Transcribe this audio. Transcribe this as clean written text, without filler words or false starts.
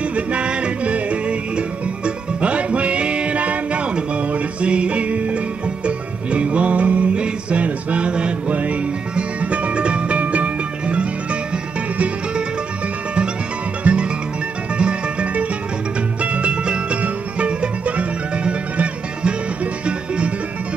It night and day. But when I'm gone no more to see you, you won't be satisfied that way.